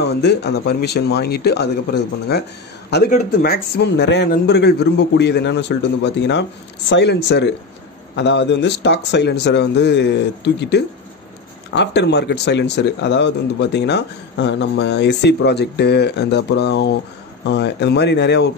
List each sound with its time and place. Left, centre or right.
0.0 s speech: left